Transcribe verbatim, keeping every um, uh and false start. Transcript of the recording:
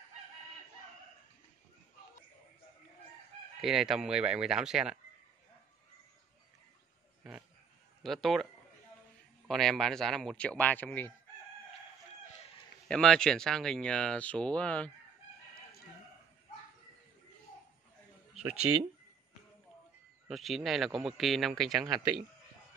Cây này tầm mười bảy mười tám xăng ti mét ạ. Đấy, rất tốt ạ. Con này em bán giá là một triệu ba trăm nghìn. Em chuyển sang hình số số chín. Số chín này là có một cây năm cánh trắng Hà Tĩnh.